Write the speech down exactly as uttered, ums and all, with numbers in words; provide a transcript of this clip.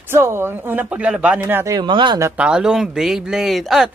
So, ang unang paglalabanin natin yung mga natalong Beyblade. At